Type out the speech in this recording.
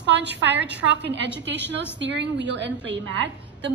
Sponge Fire Truck and Educational Steering Wheel and Playmat. The